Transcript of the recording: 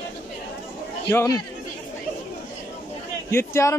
Yog'ni 7,5.